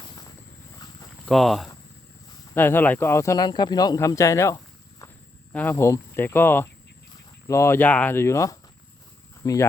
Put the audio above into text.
ก็ได้เท่าไหร่ก็เอาเท่านั้นครับพี่น้องทำใจแล้ว นะครับผมแต่ก็ รอยาอยู่เนาะ มียา